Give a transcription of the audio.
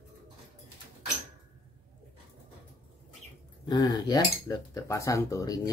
Nah ya, udah terpasang tuh ringnya.